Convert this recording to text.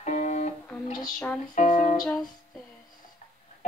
I'm just trying to see some justice.